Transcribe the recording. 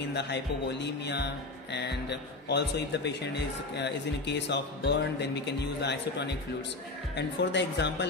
The hypovolemia, and also if the patient is in a case of burn, then we can use the isotonic fluids. And for the example,